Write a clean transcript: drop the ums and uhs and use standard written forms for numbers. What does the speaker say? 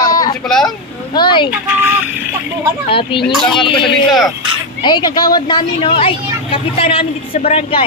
Alas 11 pa lang. Hoy. Happy New Year. Ay, kagawad namin, no? Ay, kapitan namin dito sa barangay.